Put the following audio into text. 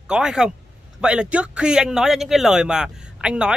Có hay không? Vậy là trước khi anh nói ra những cái lời mà anh nói.